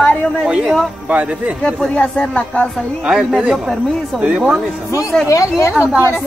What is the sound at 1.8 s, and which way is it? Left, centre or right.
Speech, centre.